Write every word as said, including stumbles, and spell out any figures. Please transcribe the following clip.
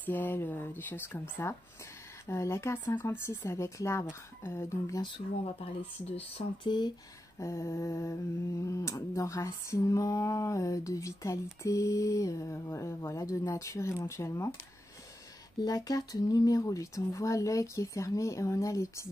Ciel, euh, des choses comme ça. Euh, la carte cinquante-six avec l'arbre, euh, donc bien souvent on va parler ici de santé, euh, d'enracinement, euh, de vitalité, euh, voilà, de nature éventuellement. La carte numéro huit, on voit l'œil qui est fermé et on a les petites